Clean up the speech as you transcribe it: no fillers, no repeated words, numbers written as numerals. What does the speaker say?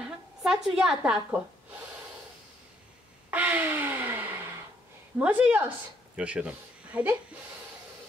Sad ću ja tako. Može još? Još jednom. Hajde.